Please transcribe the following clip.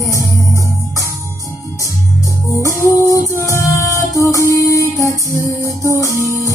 大空飛び立つ鳥。